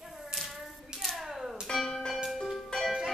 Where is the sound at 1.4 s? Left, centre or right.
Centre.